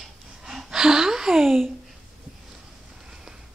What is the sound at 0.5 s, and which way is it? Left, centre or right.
Speech, centre.